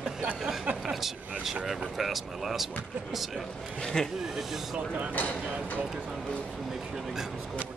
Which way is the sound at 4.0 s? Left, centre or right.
Centre.